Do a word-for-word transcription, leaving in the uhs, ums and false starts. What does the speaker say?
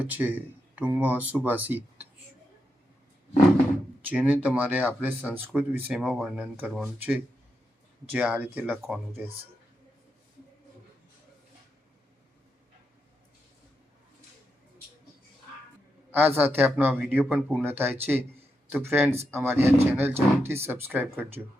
છે ટૂંકમાં સુભાષિત, જેને તમારે આપણે સંસ્કૃત વિષયમાં વર્ણન કરવાનું છે, જે આ રીતે લખવાનું રહેશે. આ સાથે આપનો આ વિડીયો પણ પૂર્ણ થાય છે. તો ફ્રેન્ડ્સ, અમારી આ ચેનલ જરૂરથી સબસ્ક્રાઈબ કરજો.